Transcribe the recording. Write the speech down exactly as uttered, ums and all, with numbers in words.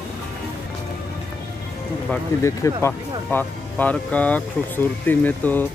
बाकी देखिए पा, पा, पार्क का खूबसूरती में तो।